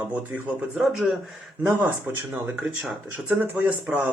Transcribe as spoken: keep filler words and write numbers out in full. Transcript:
Або твій хлопець зраджує, на вас починали кричати, що це не твоя справа.